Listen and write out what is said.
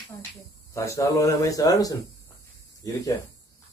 Sanki. Taşlarla oynamayı sever misin? Yirike.